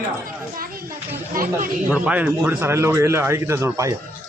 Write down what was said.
ನೋಡಿ ಪಾಯ ನೋಡಿ ಸರ್, ಎಲ್ಲ ಹೋಗಿ ಎಲ್ಲ ಆಗಿದೆ ನೋಡಿ ಪಾಯ.